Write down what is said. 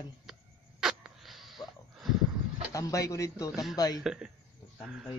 Wow. Tambay ko dito, tambay. Tambay.